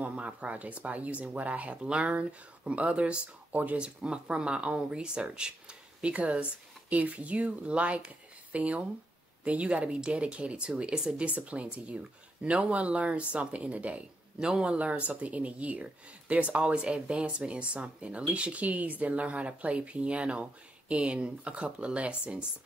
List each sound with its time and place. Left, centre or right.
0.0 s speech: right
3.8 s speech: centre